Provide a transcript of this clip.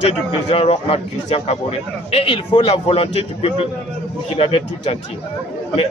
Du président Roch Marc Christian Kaboré et il faut la volonté du peuple burkinabé tout entier. Mais